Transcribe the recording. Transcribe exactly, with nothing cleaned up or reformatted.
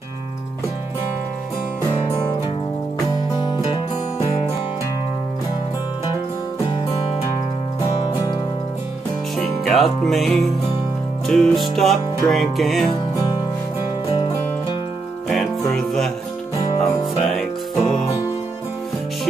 She got me to stop drinking, and for that I'm thankful. She